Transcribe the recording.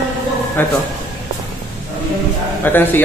Ito. Ito yung CR.